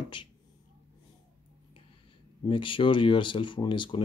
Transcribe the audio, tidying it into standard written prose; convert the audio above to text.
Make sure your cell phone is connected.